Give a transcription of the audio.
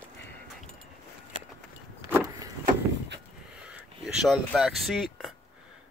You shot of the back seat.